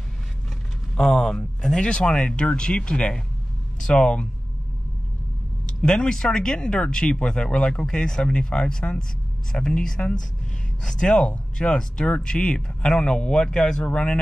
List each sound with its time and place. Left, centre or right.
0.9 s speech: centre
5.8 s speech: centre